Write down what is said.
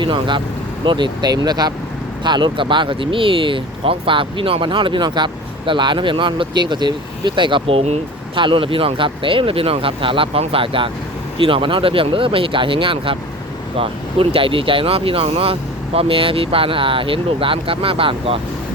พี่น้องครับรถนี่เต็มเลยครับถ้ารถกลับบ้านก็จะมีของฝากพี่น้องบ้านเฮาเลยพี่น้องครับหลายๆนะพี่น้องรถเก๋งก็จะอยู่ใต้กระโปรงถ้ารถเลยพี่น้องครับเต็มเลยพี่น้องครับถ้ารับของฝากจากพี่น้องบ้านเฮาได้เพียงเด้อไม่ให้การให้งานครับ ก็อุ่นใจดีใจเนาะพี่น้องเนาะพ่อแม่พี่ป้าน้าอาเห็นลูกหลานกลับมาบ้านก็